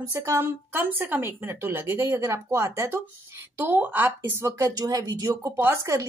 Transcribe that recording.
कम से कम 1 मिनट तो लगेगा ही अगर आपको आता है तो। आप इस वक्त जो है वीडियो को पॉज कर।